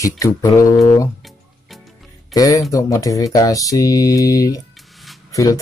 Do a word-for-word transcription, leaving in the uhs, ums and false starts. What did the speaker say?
Gitu bro. Oke, untuk modifikasi filter.